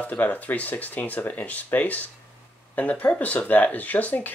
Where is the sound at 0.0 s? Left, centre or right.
Left.